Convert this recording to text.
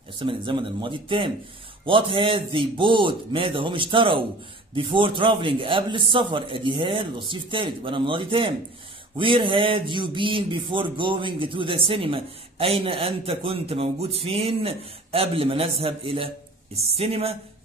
زمن الماضي التام. What had they bought؟ ماذا هم اشتروا؟ Before traveling، قبل السفر. ادي had وتصريف ثالث، يبقى أنا ماضي تام. Where had you been before going to the cinema؟ أين أنت كنت موجود فين قبل ما نذهب إلى السينما؟